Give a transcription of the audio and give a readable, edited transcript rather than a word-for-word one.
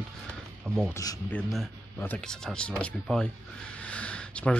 A motor shouldn't be in there, but I think it's attached to the Raspberry Pi. It's my